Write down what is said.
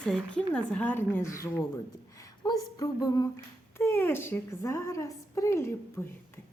Які в нас гарні жолуді. Ми спробуємо теж їх зараз приліпити.